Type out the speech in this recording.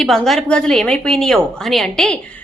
బంగారపు గాజులు ఏమైపోయినాయో అని అంటే.